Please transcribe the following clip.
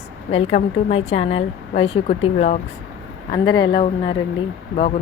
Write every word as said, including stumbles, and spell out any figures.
Welcome to my channel Vaishukutti vlogs. అందరూ ఎలా ఉన్నారండి? బాగు.